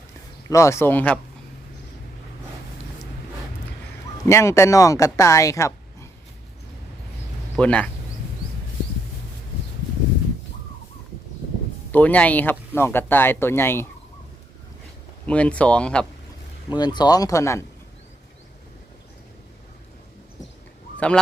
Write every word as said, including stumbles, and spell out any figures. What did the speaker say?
ล่อทรงครับ ยังแต่น้องกระต่ายครับ พุ่นนะ ตัวใหญ่ครับน้องกระต่ายตัวใหญ่ หมื่นสองครับ หมื่นสองเท่านั้น สำหรับ